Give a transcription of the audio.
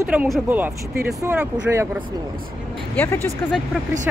Утром уже была, в 4:40 уже я проснулась. Я хочу сказать про